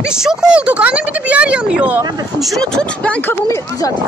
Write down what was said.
Biz şok olduk. Annem dedi bir yer yanıyor. Şunu tut, ben kafamı düzelteyim.